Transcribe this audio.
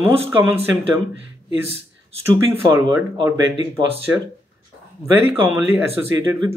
Most common symptom is stooping forward or bending posture, very commonly associated with